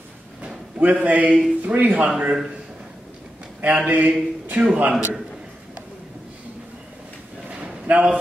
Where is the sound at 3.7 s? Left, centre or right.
Right.